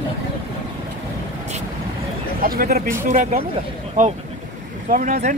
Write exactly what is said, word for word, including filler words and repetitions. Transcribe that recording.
අපි මෙතන පින්තූරයක් ගමුද? ඔව්. ස්වාමීන් වහන්සේ.